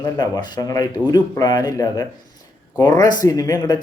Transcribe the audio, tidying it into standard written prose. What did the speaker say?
വർഷങ്ങളായിട്ട് ഒരു പ്ലാനില്ലാതെ കുറേ സിനിമ അങ്ങോട്ട്.